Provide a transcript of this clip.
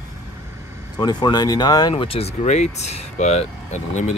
$24.99, which is great, but at a limited